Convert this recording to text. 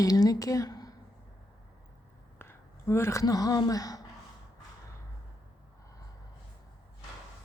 Світильники вверх ногами.